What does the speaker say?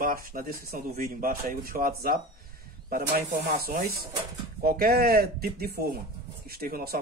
Embaixo, na descrição do vídeo, embaixo aí eu vou deixar o WhatsApp para mais informações. Qualquer tipo de forma que esteja ao nosso